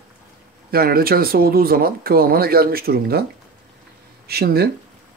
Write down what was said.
Yani reçel soğuduğu zaman kıvamına gelmiş durumda. Şimdi